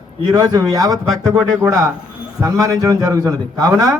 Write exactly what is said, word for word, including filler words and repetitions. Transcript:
ఈరోజు యావత్ భక్తకోటి కూడా సన్మానించడం జరుగుతున్నది. కావున.